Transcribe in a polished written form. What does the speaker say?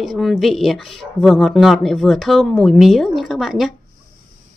Vị vừa ngọt ngọt lại vừa thơm mùi mía nhé các bạn nhé.